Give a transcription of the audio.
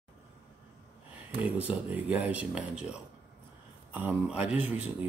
Hey, what's up, hey guys? Your man Joe. I just recently